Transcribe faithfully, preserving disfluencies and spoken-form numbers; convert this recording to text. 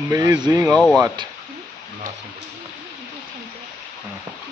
Amazing or what?